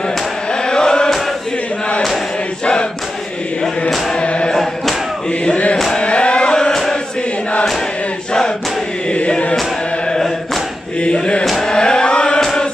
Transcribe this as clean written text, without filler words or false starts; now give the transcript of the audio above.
है और सीना शब्बीर है, तीर है और सीना शब्बीर है, तीर है।